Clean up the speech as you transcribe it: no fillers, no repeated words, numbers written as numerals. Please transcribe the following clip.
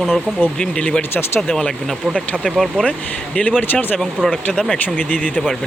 কোনোরকম অগ্রিম ডেলিভারি চার্জটা দেওয়া লাগবে না। প্রোডাক্ট হাতে পাওয়ার পরে ডেলিভারি চার্জ এবং প্রোডাক্টের দাম একসঙ্গে দিয়ে দিতে পারবেন।